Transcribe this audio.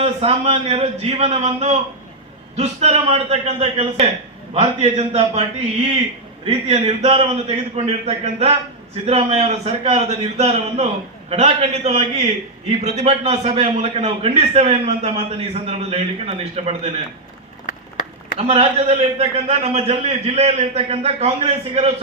ಸಾಮಾನ್ಯರ ಜೀವನವನ್ನು ದುಸ್ತರ ಮಾಡತಕ್ಕಂಥ ಕೆಲಸ ಭಾರತೀಯ ಜನತಾ ಪಾರ್ಟಿ ಈ ರೀತಿಯ ನಿರ್ಧಾರವನ್ನು ತೆಗೆದುಕೊಂಡಿರ್ತಕ್ಕಂಥ ಸಿದ್ದರಾಮಯ್ಯ ಅವರ ಸರ್ಕಾರದ ನಿರ್ಧಾರವನ್ನು ಕಡಾಖಂಡಿತವಾಗಿ ಈ ಪ್ರತಿಭಟನಾ ಸಭೆಯ ಮೂಲಕ ನಾವು ಖಂಡಿಸ್ತೇವೆ ಎನ್ನುವಂತ ಮಾತನ್ನು ಈ ಸಂದರ್ಭದಲ್ಲಿ ಹೇಳಲಿಕ್ಕೆ ನಾನು ಇಷ್ಟಪಡ್ತೇನೆ. ನಮ್ಮ ರಾಜ್ಯದಲ್ಲಿ ಇರ್ತಕ್ಕಂಥ, ನಮ್ಮ ಜಿಲ್ಲೆಯಲ್ಲಿ ಇರ್ತಕ್ಕಂಥ ಕಾಂಗ್ರೆಸ್ಸಿಗರ.